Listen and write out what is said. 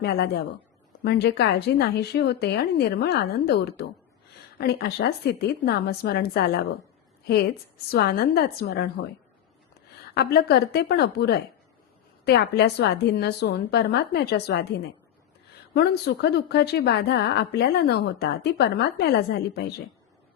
परमात्म्याला द्यावं, म्हणजे काळजी नाहीशी होते आणि निर्मळ आनंद उरतो. आणि अशा स्थितीत नामस्मरण चालावं, हेच स्वानंदात स्मरण होय. आपलं कर्ते पण अपुरं आहे, ते आपल्या स्वाधीन नसून परमात्म्याच्या स्वाधीन आहे. म्हणून सुखदुःखाची बाधा आपल्याला न होता ती परमात्म्याला झाली पाहिजे.